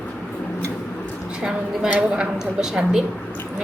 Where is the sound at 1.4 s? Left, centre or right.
Centre.